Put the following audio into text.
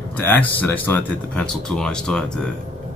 To access it, I still had to hit the pencil tool, and I still had to